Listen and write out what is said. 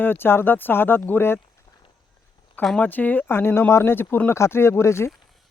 चार दात, सहा दात गोरे आहेत. कामाची आणि न मारण्याची पूर्ण खात्री आहे गोऱ्याची.